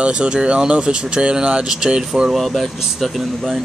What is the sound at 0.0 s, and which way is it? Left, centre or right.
Speech, right.